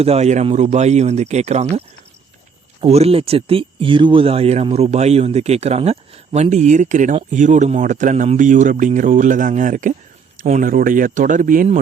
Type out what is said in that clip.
20,000 ரூபாய் வந்து கேட்குறாங்க. 1,20,000 ரூபாய் வந்து கேட்குறாங்க. வண்டி இருக்கிற இடம் ஈரோடு மாவட்டத்தில் நம்பியூர் அப்படிங்கிற ஊரில் தாங்க இருக்குது. ஓனருடைய தொடர்பு எண்.